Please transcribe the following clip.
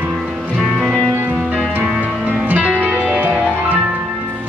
(no speech)